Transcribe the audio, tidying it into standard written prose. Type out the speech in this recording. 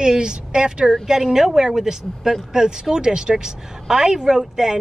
Is after getting nowhere with this, both school districts, I wrote then